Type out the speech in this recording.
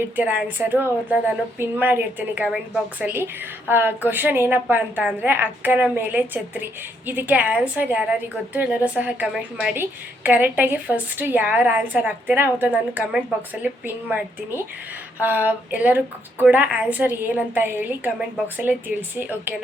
ಇರ್ತೀರ ಆನ್ಸರು, ಅವ್ರನ್ನ ನಾನು ಪಿನ್ ಮಾಡಿರ್ತೀನಿ ಕಮೆಂಟ್ ಬಾಕ್ಸಲ್ಲಿ. ಕ್ವಶನ್ ಏನಪ್ಪ ಅಂತ ಅಂದರೆ, ಅಕ್ಕನ ಮೇಲೆ ಛತ್ರಿ. ಇದಕ್ಕೆ ಆನ್ಸರ್ ಯಾರ್ಯಾರಿಗೆ ಗೊತ್ತು, ಎಲ್ಲರೂ ಸಹ ಕಮೆಂಟ್ ಮಾಡಿ. ಕರೆಕ್ಟಾಗಿ ಫಸ್ಟು ಯಾರು ಆನ್ಸರ್ ಹಾಕ್ತೀರಾ ಅವ್ರನ್ನ ನಾನು ಕಮೆಂಟ್ ಬಾಕ್ಸಲ್ಲಿ ಪಿನ್ ಮಾಡ್ತೀನಿ. ಎಲ್ಲರೂ ಕೂಡ ಆನ್ಸರ್ ಏನಂತ ಹೇಳಿ ಕಮೆಂಟ್ ಬಾಕ್ಸಲ್ಲಿ ತಿಳಿಸಿ, ಓಕೆನಾ?